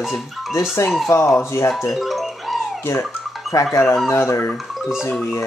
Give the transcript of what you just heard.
If this thing falls, you have to crack out another Kazooie.